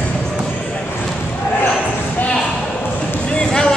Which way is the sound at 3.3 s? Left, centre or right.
Centre.